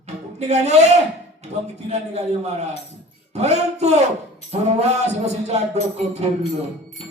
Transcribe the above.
कुठे निघाले? पंक्तीला निघाले महाराज. परंतु दुर्वास ऋषीच्या डोकं फिरलं.